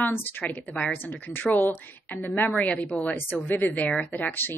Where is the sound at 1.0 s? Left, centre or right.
Left.